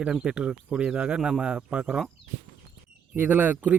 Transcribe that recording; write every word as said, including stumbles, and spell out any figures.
இடம்பெற்றிருக்கக்கூடியதாக நம்ம பார்க்குறோம். இதில் குறி.